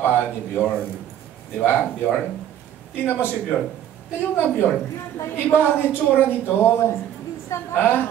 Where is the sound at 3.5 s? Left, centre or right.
Left.